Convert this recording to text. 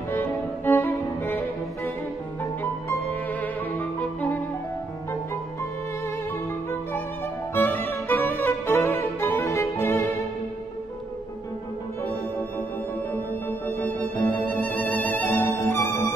(no speech)